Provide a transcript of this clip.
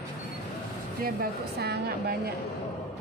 Dia bagus sangat banyak.